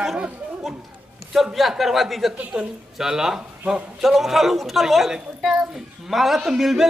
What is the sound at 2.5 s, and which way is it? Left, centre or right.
A woman's voice, centre.